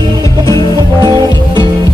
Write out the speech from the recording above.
Como el fuego.